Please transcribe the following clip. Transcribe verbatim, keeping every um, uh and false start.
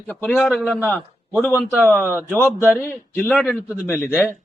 ಪರಿಹಾರಗಳನ್ನ ಕೊಡುವಂತ ಜವಾಬ್ದಾರಿ ಜಿಲ್ಲಾಡಳಿತದ ಮೇಲಿದೆ.